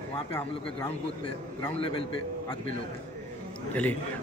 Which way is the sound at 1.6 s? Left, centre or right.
Centre.